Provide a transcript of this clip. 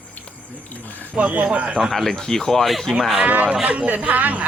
กลัวกลัว ต้องหัดเล่นขี่คอได้ขี่ม้าแล้ว กำลังเดินทางอะ